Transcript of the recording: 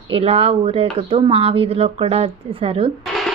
ఇలా ఊరేగుతూ మా వీధిలో కూడా వచ్చేసారు.